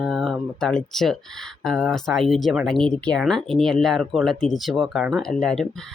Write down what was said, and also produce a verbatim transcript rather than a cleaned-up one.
തളിച്ച് സായുജ്യം അടങ്ങിയിരിക്കുകയാണ്. ഇനി എല്ലാവർക്കും ഉള്ള തിരിച്ചു പോക്കാണ്. എല്ലാവരും.